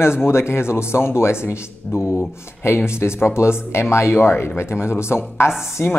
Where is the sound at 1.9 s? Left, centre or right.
Centre.